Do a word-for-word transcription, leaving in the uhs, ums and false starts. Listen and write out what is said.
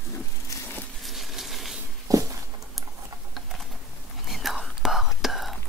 Une énorme porte.